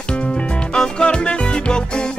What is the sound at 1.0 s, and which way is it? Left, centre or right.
Music, left.